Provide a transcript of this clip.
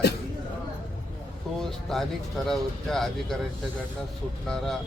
तो स्थानिक स्तरावरच्या अधिकाऱ्यांच्याकडनं सुटणारा.